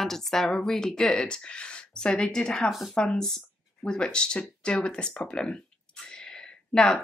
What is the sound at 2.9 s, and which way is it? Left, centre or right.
Speech, centre.